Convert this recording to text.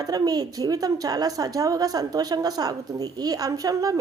మీ జీవితం చాలా సజావుగా సంతోషంగా సాగుతుంది. ఈ అంశంలో.